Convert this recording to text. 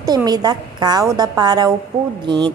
Temida calda para o pudim.